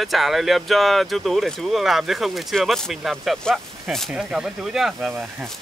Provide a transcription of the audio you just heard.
Trả lại liềm cho chú Tú để chú làm chứ không thì chưa mất mình làm chậm quá. Cảm ơn chú nhá. Vâng.